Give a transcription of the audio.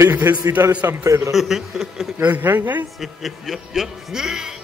Princesita de San Pedro. Ya.